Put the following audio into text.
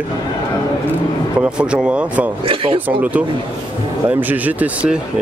Première fois que j'en vois un, enfin pas en centre de l'auto. AMG GTC.